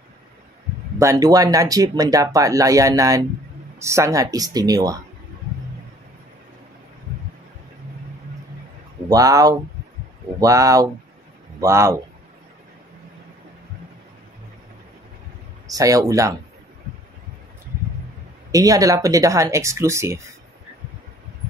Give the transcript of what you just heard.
Banduan Najib mendapat layanan sangat istimewa. Wow, wow, wow. Saya ulang. Ini adalah pendedahan eksklusif.